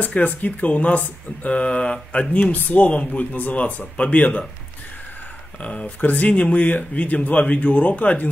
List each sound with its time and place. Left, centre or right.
0.0 s speech: left
2.5 s speech: left
5.6 s speech: left